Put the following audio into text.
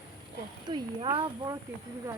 কত ইয়া বড় তেঁতুল গাছ।